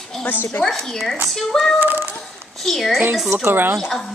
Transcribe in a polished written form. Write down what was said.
And you're here to, well, hear the Can you look around? story of